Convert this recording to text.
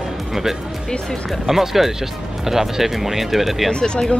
I'm a bit... Are you too scared? I'm not scared, it's just I'd rather save my money and do it at the end. It's like